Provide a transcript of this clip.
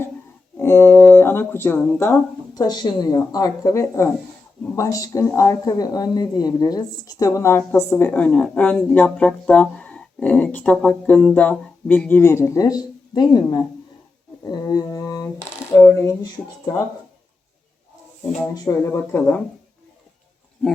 Ana kucağında taşınıyor. Arka ve ön. Başka arka ve ön ne diyebiliriz? Kitabın arkası ve önü. Ön yaprakta kitap hakkında bilgi verilir, değil mi? Örneğin şu kitap. Hemen şöyle bakalım.